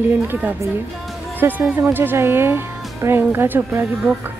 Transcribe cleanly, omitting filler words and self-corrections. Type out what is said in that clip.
Indian किताब है ये। तो इसमें से मुझे चाहिए प्रियंका चोपड़ा की बुक।